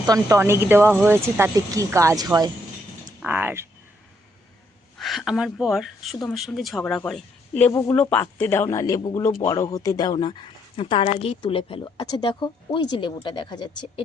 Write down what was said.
নতুন টনিক দেওয়া হয়েছে, তাতে কি কাজ হয়। আর আমার বর শুধু আমার সঙ্গে ঝগড়া করে, লেবুগুলো পাকতে দাও না, লেবুগুলো বড় হতে দাও না, তার আগেই তুলে ফেলো। আচ্ছা দেখো, ওই যে লেবুটা দেখা যাচ্ছে।